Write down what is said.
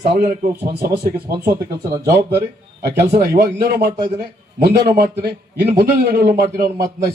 ಸಾರ್ವಜನಿಕ ಸಮಸ್ಯೆಗೆ ಸ್ಪಂದಿಸುವಂತ ಕೆಲಸ ನನ್ನ ಜವಾಬ್ದಾರಿ. ಆ ಕೆಲಸನ ಇವಾಗ ಇನ್ನೇನೋ ಮಾಡ್ತಾ ಇದ್ದೇನೆ, ಮುಂದೆನೂ ಮಾಡ್ತೀನಿ, ಇನ್ನು ಮುಂದಿನ ದಿನಗಳಲ್ಲೂ ಮಾಡ್ತೀನಿ ಅನ್ನೋ ಮಾತನ್ನ.